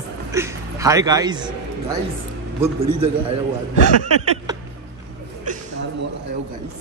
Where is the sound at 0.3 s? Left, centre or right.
Centre.